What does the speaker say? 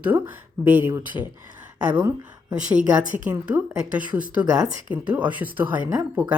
বেড়ে ওঠে এবং সেই গাছে কিন্তু একটা সুস্থ গাছ কিন্তু অসুস্থ হয় না, পোকা।